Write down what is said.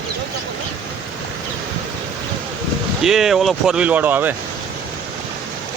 એ ઓલો four wheel વાળો આવે.